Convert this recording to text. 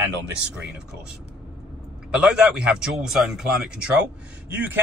And on this screen, of course. Below that, we have dual zone climate control. You can